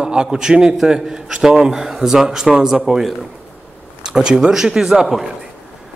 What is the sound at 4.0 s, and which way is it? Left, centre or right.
A man's voice, centre.